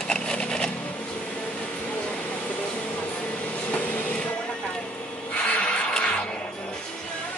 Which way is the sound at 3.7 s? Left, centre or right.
Left.